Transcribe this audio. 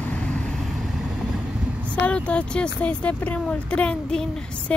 Salut, acesta este primul tren din serie.